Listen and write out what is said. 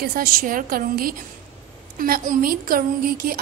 के साथ शेयर करूँगी। मैं उम्मीद करूँगी कि।